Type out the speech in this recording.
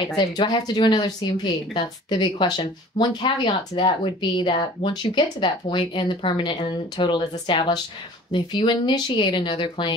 So do I have to do another CMP? That's the big question. One caveat to that would be that once you get to that point and the permanent and total is established, if you initiate another claim,